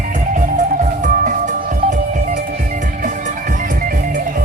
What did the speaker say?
(no speech)